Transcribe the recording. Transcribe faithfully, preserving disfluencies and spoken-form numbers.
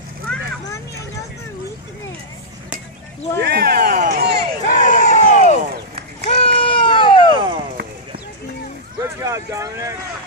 Mommy, I know the weakness. What? Yeah! Way to go! Way to go! Good job, Dominic.